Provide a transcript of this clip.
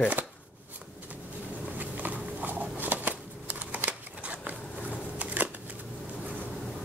Okay.